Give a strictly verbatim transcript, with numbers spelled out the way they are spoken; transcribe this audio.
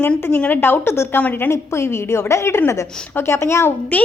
ഇങ്ങനത്തെ നിങ്ങളുടെ ഡൗട്ട് തീർക്കാൻ വേണ്ടിയിട്ടാണ് ഇപ്പോൾ ഈ വീഡിയോ ഇവിടെ ഇടുന്നത്. ഓക്കെ, അപ്പോൾ ഞാൻ ഉദ്ദേശിക്കുന്നത്.